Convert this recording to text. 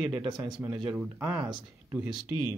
A data science manager would ask to his team.